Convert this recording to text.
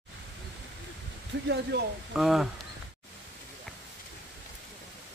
특이하죠? 아.